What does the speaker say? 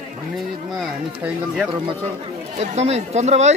भन्नेमा हामी छायाङ्कनको क्रममा छौँ। एकदमै चन्द्र भाइ।